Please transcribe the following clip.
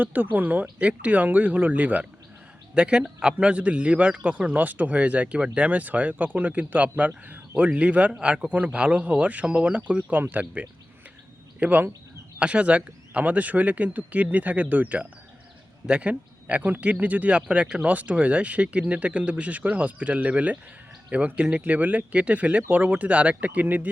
গুরুত্বপূর্ণ একটি অঙ্গই হলো লিভার। দেখেন, আপনার যদি লিভার কখনো নষ্ট হয়ে যায় কিংবা ড্যামেজ হয়, কখনো কিন্তু আপনার ওই লিভার আর কখনো ভালো হওয়ার সম্ভাবনা খুবই কম থাকবে। এবং আসা যাক, আমাদের শরীরে কিন্তু কিডনি থাকে দুইটা। দেখেন, এখন কিডনি যদি আপনার একটা নষ্ট হয়ে যায়, সেই কিডনিটা কিন্তু বিশেষ করে হসপিটাল লেভেলে এবং ক্লিনিক লেভেলে কেটে ফেলে পরবর্তীতে আরেকটা কিডনি দিয়ে।